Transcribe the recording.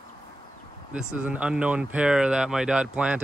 This is an unknown pear that my dad planted.